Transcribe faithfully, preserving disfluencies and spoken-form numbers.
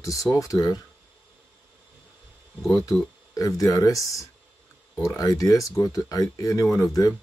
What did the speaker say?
To software, go to F D R S or I D S, go to I, any one of them.